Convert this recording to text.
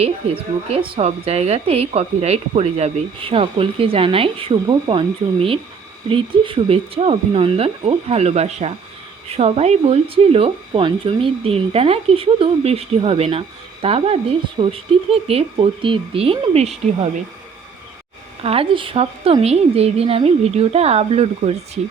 ফেসবুকে সব জায়গাতেই কপিরাইট পড়ে যাবে। সকলকে জানাই শুভ পঞ্চমীর প্রীতি, শুভেচ্ছা, অভিনন্দন ও ভালোবাসা। সবাই বলছিল পঞ্চমীর দিনটা নাকি শুধু বৃষ্টি হবে না, তা বাদে ষষ্ঠী থেকে প্রতিদিন বৃষ্টি হবে। আজ সপ্তমী, যেই দিন আমি ভিডিওটা আপলোড করছি।